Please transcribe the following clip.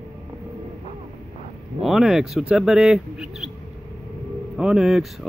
Onyx, what's up, buddy? Onyx.